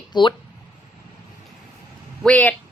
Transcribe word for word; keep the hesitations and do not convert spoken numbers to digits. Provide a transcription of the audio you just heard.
ฟุต weight.